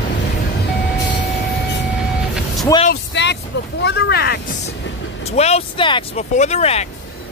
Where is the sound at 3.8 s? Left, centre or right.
Left.